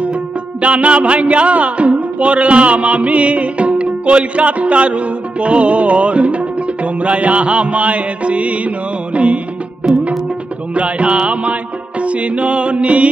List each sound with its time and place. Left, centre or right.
0.6 s music: right
10.7 s music: right